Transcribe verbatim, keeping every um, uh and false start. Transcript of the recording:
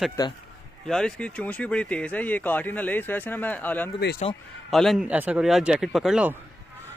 सकता है यार। इसकी चूंच भी बड़ी तेज़ है, ये काट ही ना ले। इस वजह से ना मैं आलियान को भेजता हूँ। आलियान ऐसा करो यार, जैकेट पकड़ लाओ।